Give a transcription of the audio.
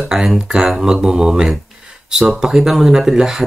Saan ka magmo-moment. So, pakita muna natin lahat.